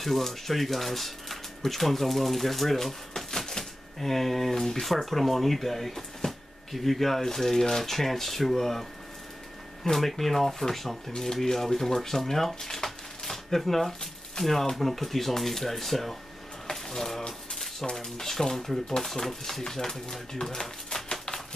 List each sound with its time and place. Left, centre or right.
0.0 s speech: centre
3.3 s typewriter: centre
4.8 s speech: centre
9.8 s speech: centre
17.3 s typewriter: centre
17.9 s speech: centre